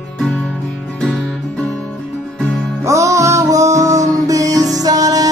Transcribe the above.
Oh, I won't be silent.